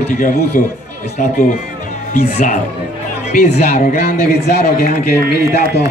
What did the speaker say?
Che ha avuto è stato Pizzarro. Pizzarro, grande Pizzarro, che ha anche militato.